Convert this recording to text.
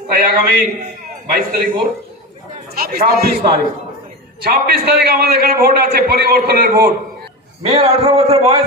তাই আগামী 22 তারিখ ভোট, 26 তারিখ, 26 তারিখ আমাদের এখানে ভোট আছে, পরিবর্তনের ভোট। মেয়ের 18 বছর বয়স।